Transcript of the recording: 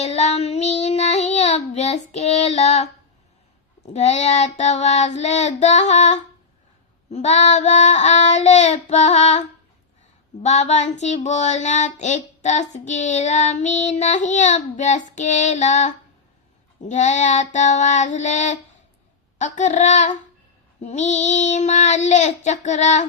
मी नाही अभ्यास केला. घड्याळात वाजले 10, बाबा आले पहा. बाबांशी बोलण्यात एक तास गेला, मी नाही अभ्यास केला. घड्याळात वाजले 11, मी मारले चकरा.